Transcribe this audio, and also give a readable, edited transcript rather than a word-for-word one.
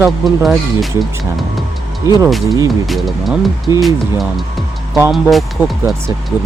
Abdul Raj YouTube channel. ఈరోజు ఈ వీడియోలో మనం pigeon combo cooker set గురించి.